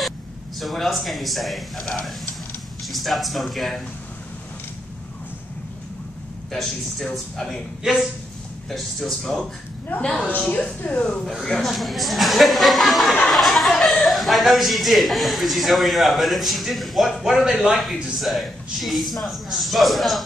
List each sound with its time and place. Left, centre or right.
0.6 s a man's voice: centre
6.5 s a man's voice: centre
7.8 s speech: centre
8.6 s a man's voice: centre
10.2 s speech: left
11.4 s a man's voice: centre